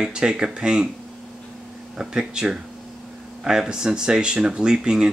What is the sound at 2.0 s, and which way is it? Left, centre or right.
Speech, centre.